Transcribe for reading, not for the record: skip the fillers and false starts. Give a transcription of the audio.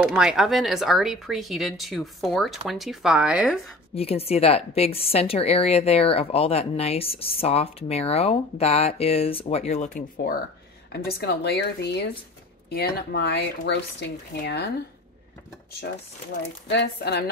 My oven is already preheated to 425. You can see that big center area there of all that nice soft marrow. That is what you're looking for. I'm just going to layer these in my roasting pan, just like this. And I'm